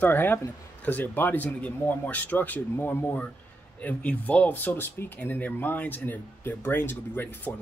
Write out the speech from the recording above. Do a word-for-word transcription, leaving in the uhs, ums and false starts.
Start happening because their body's gonna get more and more structured, more and more evolved, so to speak, and then their minds and their, their brains are gonna be ready for